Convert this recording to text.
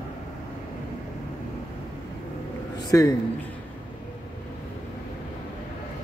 Sing.